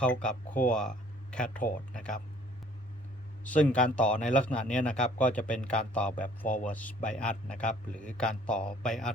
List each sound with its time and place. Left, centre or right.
0.0 s speech: centre
1.6 s speech: left
3.4 s a man's voice: centre